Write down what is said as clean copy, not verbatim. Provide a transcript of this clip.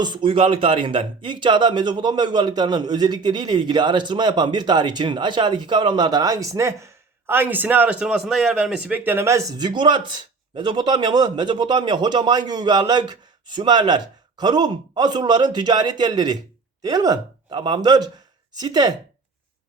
Uygarlık tarihinden. İlk çağda Mezopotamya uygarlıklarının özellikleriyle ilgili araştırma yapan bir tarihçinin aşağıdaki kavramlardan hangisine araştırmasında yer vermesi beklenemez? Zigurat. Mezopotamya mı? Mezopotamya hocam hangi uygarlık? Sümerler. Karum, Asurların ticaret yerleri. Değil mi? Tamamdır. Site.